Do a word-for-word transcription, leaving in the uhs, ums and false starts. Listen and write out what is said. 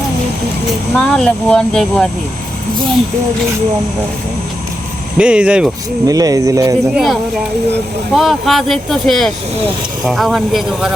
না হলে বুয়ান যাইব আর কি। বেয়ে যাইব মিলে দিলে। ও কাজ তো শেষ, আহ্বান দিয়ে।